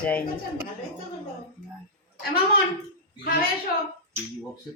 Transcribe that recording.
যায়নি। মামন খাবে এসো। বক্সে।